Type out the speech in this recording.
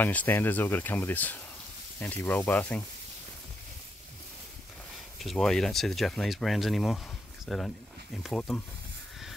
Standards, they've all got to come with this anti-roll bar thing, which is why you don't see the Japanese brands anymore, because they don't import them.